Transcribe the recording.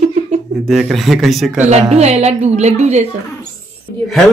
देख रहे हैं कैसे कर रहा लड्डू है, लड्डू लड्डू जैसा। हेलो।